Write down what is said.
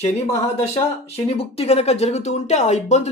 శని మహాదశ, శని భుక్తి గనక జరుగుతూ ఉంటే ఆ ఇబ్బందులు.